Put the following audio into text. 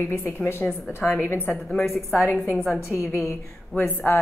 BBC commissioners at the time even said that the most exciting things on TV was